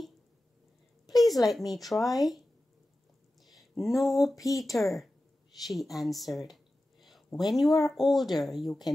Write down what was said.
Please let me try." "No, Peter," she answered. "When you are older, you can